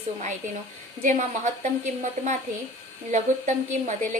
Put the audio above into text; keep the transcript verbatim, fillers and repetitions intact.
માહિતીનું, જેમાં મહત્તમ કિંમતમાંથી લઘુત્તમ કિંમત એટલે.